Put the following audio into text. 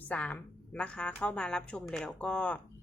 13 นะคะ เข้ามารับชมแล้วก็